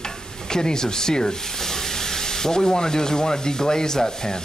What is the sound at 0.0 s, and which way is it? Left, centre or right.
Stir, left.